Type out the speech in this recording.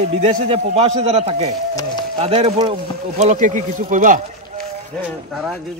বিদেশে যে প্রবাসে যারা থাকে তাদের উপলক্ষে কি কিছু কইবা? হ্যাঁ, তারা যদি।